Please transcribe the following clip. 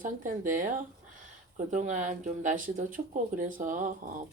상태인데요. 그동안 좀 날씨도 춥고 그래서.